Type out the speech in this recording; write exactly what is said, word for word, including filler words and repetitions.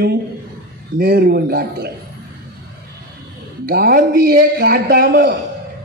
நேருவும் காட்டல, காந்தியே காட்டாம.